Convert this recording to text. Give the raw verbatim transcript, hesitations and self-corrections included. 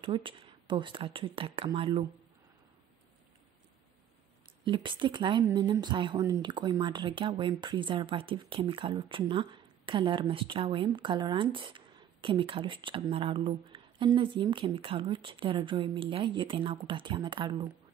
በውስጣቸው ይጠቀማሉ። ሊፕስቲክ ላይ ምንም ሳይሆን እንዲቆይ ማድረጊያ ወይም preservative ኬሚካሎችና color መስጫ ወይም colorant ኬሚካሎች ይጨመራሉ። እነዚህም ኬሚካሎች ደረጃው የሚለያይ የጤና ጉዳት ያመጣሉ።